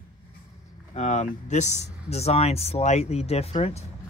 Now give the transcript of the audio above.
This design slightly different.